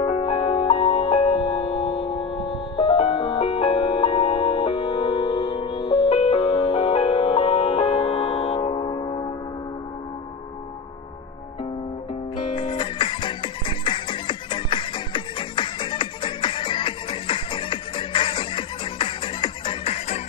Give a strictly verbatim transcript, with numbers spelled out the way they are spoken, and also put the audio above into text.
(no speech)